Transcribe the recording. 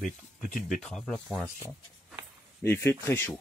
Petite betterave là pour l'instant. Mais il fait très chaud.